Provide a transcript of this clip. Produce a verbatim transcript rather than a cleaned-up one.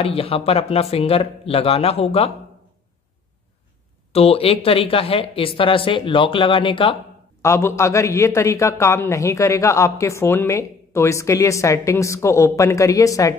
यहाँ पर अपना फिंगर लगाना होगा। तो एक तरीका है इस तरह से लॉक लगाने का। अब अगर ये तरीका काम नहीं करेगा आपके फ़ोन में तो इसके लिए सेटिंग्स को ओपन करिए। सेट।